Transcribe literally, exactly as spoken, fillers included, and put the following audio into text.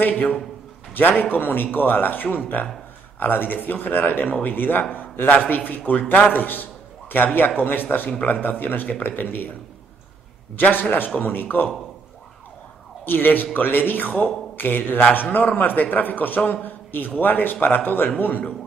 Concello ya le comunicó a la Xunta, a la Dirección General de Movilidad, las dificultades que había con estas implantaciones que pretendían. Ya se las comunicó y les, le dijo que las normas de tráfico son iguales para todo el mundo.